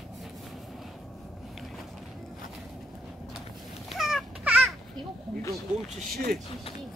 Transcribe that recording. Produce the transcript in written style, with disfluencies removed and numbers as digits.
이건 곰치. 이건 곰치 씨. 곰치 씨.